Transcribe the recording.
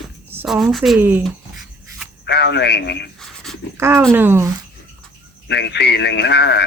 24 91 91 1415